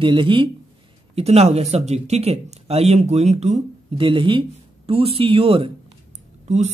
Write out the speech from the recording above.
Delhi, इतना हो गया सब्जेक्ट, ठीक है। I am going to Delhi to see your.